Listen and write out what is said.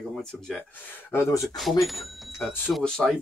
Items yet. There was a comic, Silver Sable.